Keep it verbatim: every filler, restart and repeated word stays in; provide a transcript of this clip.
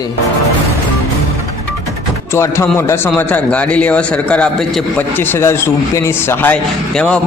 ચોથા મોટા સમાચાર, ગાડી લેવા સરકાર આપે છે પચીસ હજાર રૂપિયાની સહાય. તેમાં.